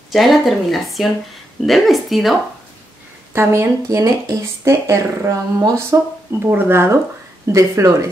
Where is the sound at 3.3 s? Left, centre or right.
Right.